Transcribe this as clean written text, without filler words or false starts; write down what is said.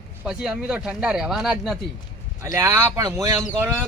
પછી અમે તો ઠંડા રહેવાના જ નથી. અલ્યા, પણ હું એમ કરો.